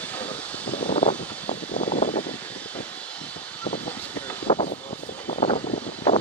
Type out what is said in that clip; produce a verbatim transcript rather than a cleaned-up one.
Fox carries.